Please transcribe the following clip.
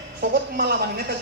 Sogot mala banene te.